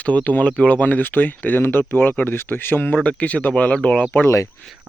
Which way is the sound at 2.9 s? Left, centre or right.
Left.